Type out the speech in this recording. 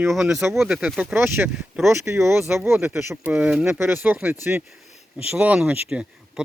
Його не заводите, то краще трошки його заводити, щоб не пересохли ці шлангочки.